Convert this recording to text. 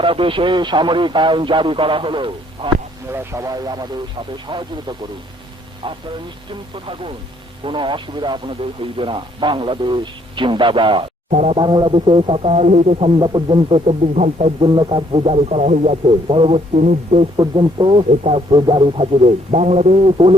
দেশে সামরিক আইন জারি করা হলো। আপনারা সবাই আমাদের সাথে সহযোগিতা করুন। আপনারা নিশ্চিন্ত থাকুন, কোনো অসুবিধা আপনাদের হইবে না। বাংলাদেশ জিন্দাবাদ। সারা বাংলাদেশে সকাল হইতে সন্ধ্যা পর্যন্ত 24 ঘন্টার জন্য কারফিউ জারি করা হইয়াছে। পরবর্তী নির্দেশ পর্যন্ত এই কারফিউ জারি থাকিবে। বাংলাদেশ।